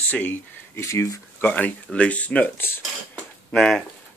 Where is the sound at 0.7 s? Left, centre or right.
Left.